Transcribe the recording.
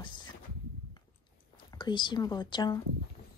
食いしん坊ちゃん。